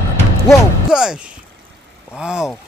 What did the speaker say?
Wow guys. Wow.